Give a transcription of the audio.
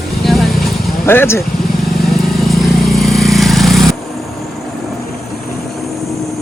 হয়ে গেছে।